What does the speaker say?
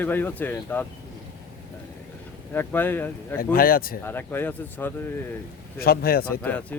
ভাই আছে, তার এক ভাই, এক ভাই আছে। আর এক ভাই আছে, সৎ ভাই আছে, সৎ ভাই আছে।